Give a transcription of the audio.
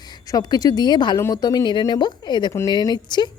সব কিছু দিয়ে ভালো মতো আমি নেড়ে নেব। এই দেখুন নেড়ে নিচ্ছি।